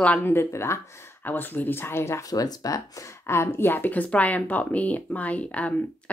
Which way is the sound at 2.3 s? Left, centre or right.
Left.